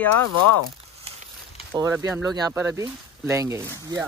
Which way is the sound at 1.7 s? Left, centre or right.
Centre.